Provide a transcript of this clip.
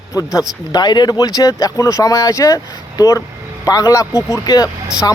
Direct বলছে এখনও সময় আছে, তোর পাগলা কুকুরকে।